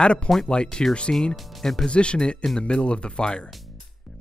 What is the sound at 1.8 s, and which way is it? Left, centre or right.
Speech, left.